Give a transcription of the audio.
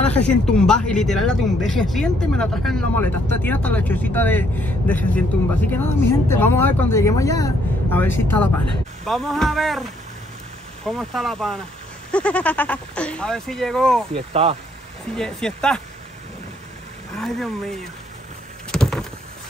Recién tumbada y literal la tumbé reciente y me la traje en la maleta. Hasta tiene hasta la lechecita de recién tumba. Así que nada, mi gente, vamos a ver cuando lleguemos allá, a ver si está la pana. Vamos a ver cómo está la pana. A ver si llegó. Si está. Si está. Ay, Dios mío.